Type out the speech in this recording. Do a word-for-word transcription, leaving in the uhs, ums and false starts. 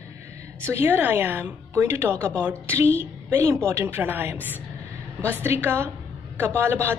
So here I am going to talk about three very important pranayams: Bhastrika, Kapalabhati.